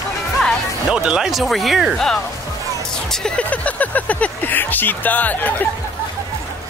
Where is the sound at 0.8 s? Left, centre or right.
Centre.